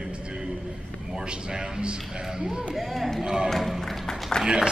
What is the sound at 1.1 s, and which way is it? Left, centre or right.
A man's voice, right.